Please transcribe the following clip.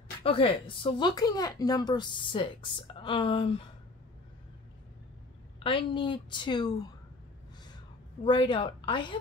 Okay, so looking at number 6, I need to write out, I have